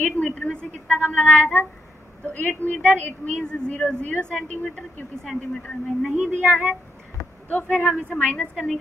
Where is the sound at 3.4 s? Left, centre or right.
Centre.